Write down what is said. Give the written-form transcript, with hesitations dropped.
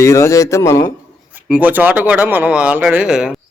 ఈరోజు అయితే మనం ఇంకో చోట కూడా మనం ఆల్రెడీ.